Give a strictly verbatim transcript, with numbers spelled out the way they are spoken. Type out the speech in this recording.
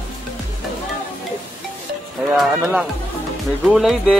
Kaya ano lang, may gulay din.